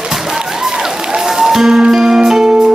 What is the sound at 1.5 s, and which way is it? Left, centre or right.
Music, centre.